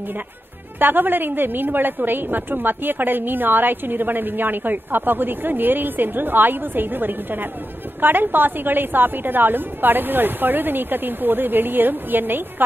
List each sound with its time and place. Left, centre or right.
0.7 s a woman's voice: right